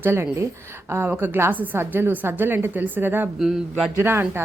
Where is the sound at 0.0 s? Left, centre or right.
Right.